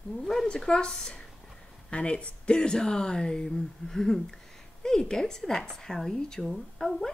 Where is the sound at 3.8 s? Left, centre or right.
Centre.